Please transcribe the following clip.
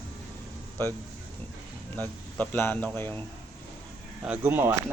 Pag nagpaplano kayong gumawa.